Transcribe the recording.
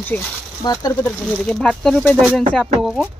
जी। 72 रुपये दर्जन। ये देखिए 72 रुपये दर्जन से आप लोगों को।